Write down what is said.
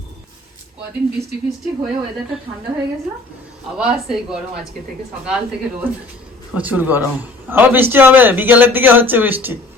কদিন বৃষ্টি ফিষ্টি হয়ে ওয়েদারটা ঠান্ডা হয়ে গেছে, আবার সেই গরম। আজকে থেকে সকাল থেকে রোদ, প্রচুর গরম। আবার বৃষ্টি হবে, বিকেলের দিকে হচ্ছে বৃষ্টি।